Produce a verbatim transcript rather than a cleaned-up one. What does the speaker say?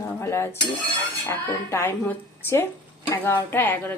ভালো আছি। এখন টাইম হচ্ছে এগারোটা এগারো।